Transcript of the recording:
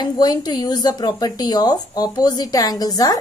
I am going to use the property of opposite angles are